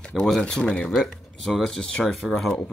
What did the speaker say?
There wasn't too many of it. So let's just try to figure out how to open.